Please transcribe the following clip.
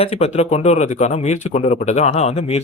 2010 கொண்டு வர்றதுக்கான முயற்சி கொண்டு வரப்பட்டது. ஆனால் வந்து முயற்சி.